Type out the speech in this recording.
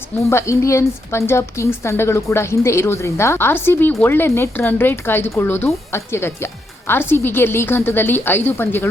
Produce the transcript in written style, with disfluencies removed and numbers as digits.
Mumbai Indians, Punjab Kings ತಂಡಗಳು ಕೂಡ ಹಿಂದೆ ಇರೋದ್ರಿಂದ ಆರ್ಸಿಬಿ ಒಳ್ಳೆ net run rate ಕಾಯ್ದುಕೊಳ್ಳೋದು ಅತ್ಯಗತ್ಯ. ಆರ್ಸಿಬಿಗೆ ಲೀಗ್ ಹಂತದಲ್ಲಿ ಐದು ಪಂದ್ಯಗಳು.